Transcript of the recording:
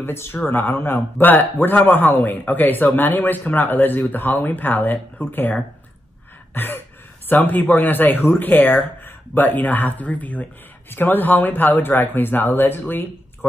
If it's true or not, I don't know. But we're talking about Halloween. Okay, so Manny MUA's coming out allegedly with the Halloween palette. Who'd care? Some people are gonna say, who'd care? But, you know, I have to review it. She's coming out with the Halloween palette with drag queens. Now, allegedly,